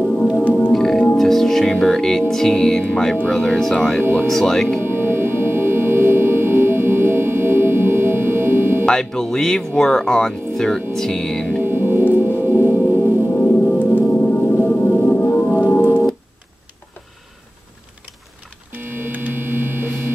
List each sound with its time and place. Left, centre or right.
0.7 s music: centre
3.3 s speech: centre
4.0 s speech: right
4.3 s speech: centre
4.7 s music: right
8.8 s speech: centre
11.6 s music: right
13.6 s music: left
15.5 s organ: left
18.7 s mains hum: right